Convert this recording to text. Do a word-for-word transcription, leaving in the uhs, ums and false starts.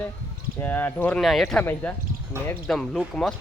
ત્યાં ઢોરને હેઠા બાંધ્યા ને એકદમ લુક મસ્ત.